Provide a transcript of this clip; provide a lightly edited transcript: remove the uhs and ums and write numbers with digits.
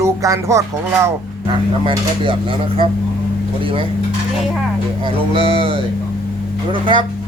ดูการทอดของเราอ่ะน้ำมันก็เดือดแล้วนะครับ พอดีไหม ดีค่ะ อ่ะลงเลยดูนะครับ